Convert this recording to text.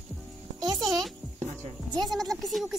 ऐसे हैं। अच्छा। जैसे मतलब किसी को।